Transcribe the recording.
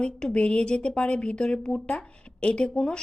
একটু বেরিয়ে যেতে পারে ভিতরের পুরটা, এতে কোনো